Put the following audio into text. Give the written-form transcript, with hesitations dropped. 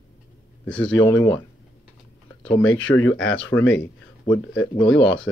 This is the only one. So make sure you ask for me, Willie Lawson.